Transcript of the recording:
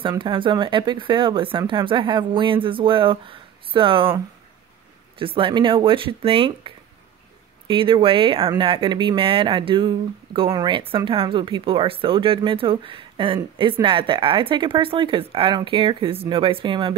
Sometimes I'm an epic fail, but sometimes I have wins as well. So just let me know what you think. Either way, I'm not going to be mad. I do go and rant sometimes when people are so judgmental. And it's not that I take it personally, because I don't care, because nobody's paying my